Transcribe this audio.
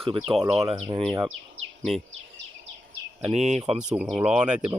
คือไปเกาะล้อแล้วนี่ครับ นี่ อันนี้ความสูงของล้อน่าจะประ